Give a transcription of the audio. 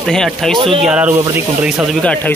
हैं 2811 रुपये प्रति क्विंटल के हिसाब से बिका। 28।